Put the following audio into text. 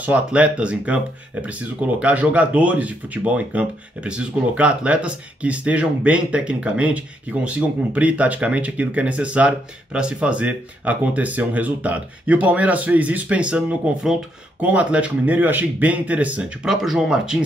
Só atletas em campo, é preciso colocar jogadores de futebol em campo, é preciso colocar atletas que estejam bem tecnicamente, que consigam cumprir taticamente aquilo que é necessário para se fazer acontecer um resultado. E o Palmeiras fez isso pensando no confronto com o Atlético Mineiro e eu achei bem interessante. O próprio João Martins